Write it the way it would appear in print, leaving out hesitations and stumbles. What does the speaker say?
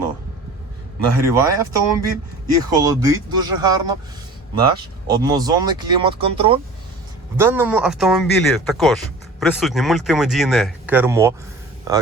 Нагріває автомобіль і холодить дуже гарно наш однозонний клімат-контроль. В даному автомобілі також присутнє мультимедійне кермо.